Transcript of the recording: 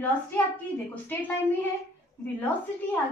Velocity आपकी देखो straight line में है, वेलोसिटी आ।